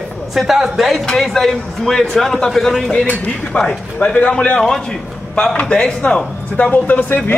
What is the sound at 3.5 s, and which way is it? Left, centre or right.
A man's voice, centre.